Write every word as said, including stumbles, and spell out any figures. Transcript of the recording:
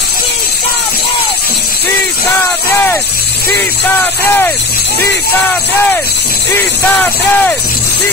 Pista tres! Pista tres! Pista tres! Pista tres!